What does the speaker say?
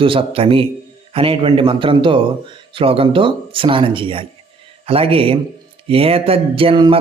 సప్తమి అనేటువంటి మంత్రంతో, శ్లోకంతో స్నానం చేయాలి. అలాగే ఏతజ్జన్మ.